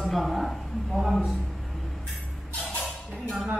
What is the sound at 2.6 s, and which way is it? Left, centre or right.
Music, left.